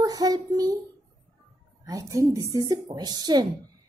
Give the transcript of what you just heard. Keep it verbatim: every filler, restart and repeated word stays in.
Help me? I think this is a question.